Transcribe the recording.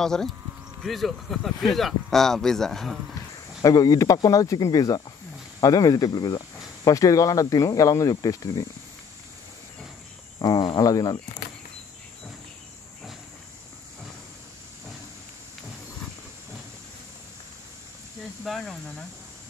సరే. పిజ్జా. అగో ఇటు పక్క ఉన్నది చికెన్ పిజ్జా, అదే vegetable pizza. First ఏది కావాలంటే అది తిను, ఎలా ఉందో చెప్పు టేస్ట్ ఇది. అలా తినాలి. టేస్ట్ బాగానే ఉందన్న.